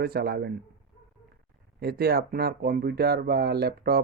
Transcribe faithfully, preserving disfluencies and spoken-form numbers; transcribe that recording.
চালাবেন। এতে আপনার কম্পিউটার বা ল্যাপটপ।